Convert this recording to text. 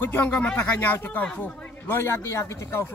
Ku jonga ma tax a ñaaw ci kaw suuf, loo yàgg-yàgg ci kaw suuf.